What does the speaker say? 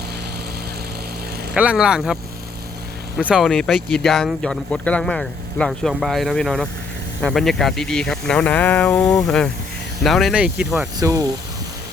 กำลังล่างครับ มื้อเช้านี่ไปกรีดยางหยอดน้ำกรดกำลังมากล่างช่วงบ่ายนะพี่น้องเนาะ บรรยากาศดีๆครับหนาวๆหนาวในๆคิดฮอดสู้